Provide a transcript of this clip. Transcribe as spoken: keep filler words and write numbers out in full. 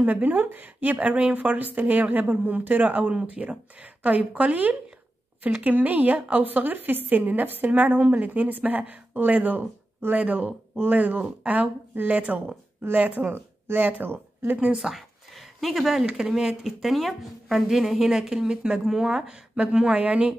ما بينهم، يبقى rain forest اللي هي الغابة الممطرة أو المطيرة. طيب، قليل في الكمية أو صغير في السن، نفس المعنى هما الاتنين، اسمها little، little، little أو little، little، little، الاتنين صح. نيجي بقى للكلمات التانية. عندنا هنا كلمة مجموعة، مجموعة يعني.